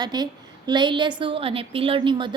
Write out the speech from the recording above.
લઈ લેશું અને પિલરની મદદ.